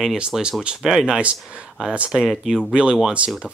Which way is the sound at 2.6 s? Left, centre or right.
Right.